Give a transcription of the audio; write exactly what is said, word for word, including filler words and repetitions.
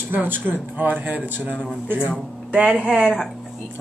No, it's good. Hardhead, it's another one. It's Joe. Bedhead.